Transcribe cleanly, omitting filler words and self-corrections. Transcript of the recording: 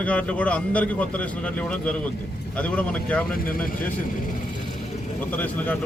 కార్డులు కూడా అందరికీ కొత్త రేషన్ కార్డులు ఇవ్వడం జరుగుద్ది. అది కూడా మన క్యాబినెట్ నిర్ణయం చేసింది. కొత్త రేషన్ కార్డులు.